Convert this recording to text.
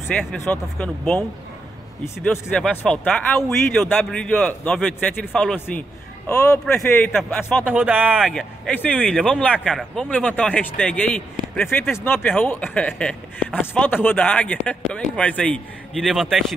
Certo, pessoal, tá ficando bom. E se Deus quiser vai asfaltar. Ah, o William, o W 987, ele falou assim: ô prefeita, asfalta a Rua da Águia. É isso aí, William, vamos lá, cara. Vamos levantar uma hashtag aí. Prefeita Sinop, asfalta a Rua da Águia. Como é que faz isso aí? De levantar